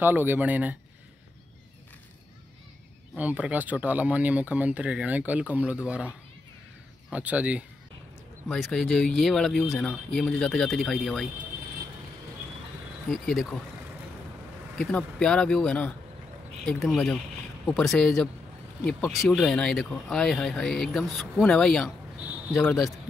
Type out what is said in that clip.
साल हो गए बने ने। ओम प्रकाश चौटाला माननीय मुख्यमंत्री हरियाणा कल कमलों द्वारा। अच्छा जी भाई, इसका ये जो ये वाला व्यूज़ है ना, ये मुझे जाते जाते दिखाई दिया भाई। ये देखो कितना प्यारा व्यू है ना, एकदम गजब। ऊपर से जब ये पक्षी उड़ रहे हैं ना, ये देखो, आए हाय हाय, एकदम सुकून है भाई यहाँ, ज़बरदस्त।